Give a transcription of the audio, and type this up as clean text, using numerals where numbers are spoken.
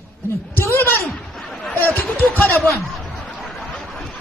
Tigulu bano. Kikutukana bwana.